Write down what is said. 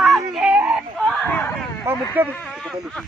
Ma ముట్టుకోదు.